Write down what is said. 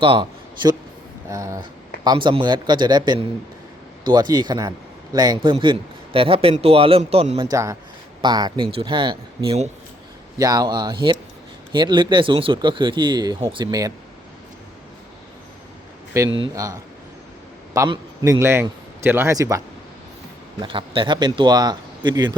ก็ชุด ปั๊ม submerse ก็จะได้เป็น ตัวที่ขนาดแรงเพิ่มขึ้น แต่ถ้าเป็นตัวเริ่มต้นมันจะปาก 1.5 นิ้ว ยาว head ลึกได้สูงสุดก็คือที่ 60 เมตร เป็น ปั๊ม 1 แรง 750 วัตต์ นะครับ แต่ถ้าเป็นตัวอื่นๆ